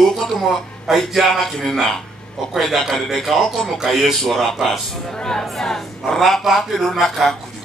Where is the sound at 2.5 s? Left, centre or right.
Centre.